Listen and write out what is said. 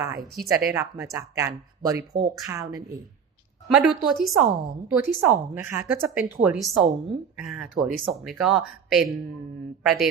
ายที่จะได้รับมาจากการบริโภคข้าวนั่นเอง มาดูตัวที่ 2 ตัวที่2นะคะก็จะเป็นถั่วลิสงถั่วลิสงนี่ก็เป็น ประเด็น